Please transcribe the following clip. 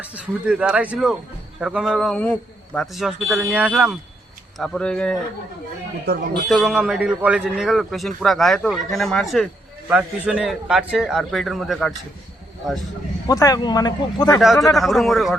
রাস্তার মধ্যে দাঁড়াইছিল, এরকম এরকম অমুক বাতাসি হসপিটালে নিয়ে আসলাম। তারপরে উত্তরবঙ্গ মেডিকেল কলেজে নিয়ে গেল। পেশেন্ট পুরো গায়ে তো এখানে মারছে, প্লাস পিছনে কাটছে আর পেটের মধ্যে কাটছে। বাস। কোথায়, মানে কোথায় এটা হচ্ছে ঘটনাটা? ধাগড়ু মোড়ের ঘটনা।